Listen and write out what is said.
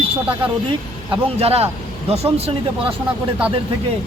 টাকার অধিক এবং যারা দশম শ্রেণীতে পড়াশোনা করে তাদের থেকে।